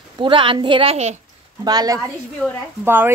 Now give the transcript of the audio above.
पूरा अंधेरा है। बारिश भी हो रहा है। बारिश।